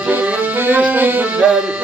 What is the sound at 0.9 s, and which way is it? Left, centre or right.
Music, right.